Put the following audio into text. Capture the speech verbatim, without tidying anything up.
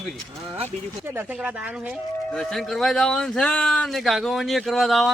હા, બીજું શું છે? દર્શન કરવા જવાનું છે. દર્શન કરવા જવાનું છે અને ગાગવાની કરવા જવાનું.